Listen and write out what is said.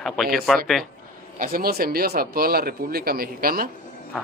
A cualquier parte. Hacemos envíos a toda la República Mexicana.